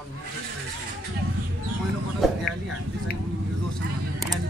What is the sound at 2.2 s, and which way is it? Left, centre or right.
Speech, centre.